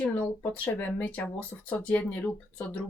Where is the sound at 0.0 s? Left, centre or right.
Centre.